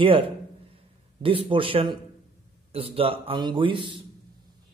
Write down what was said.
Here, this portion is the unguis.